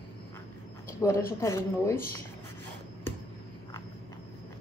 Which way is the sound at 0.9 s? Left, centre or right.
Centre.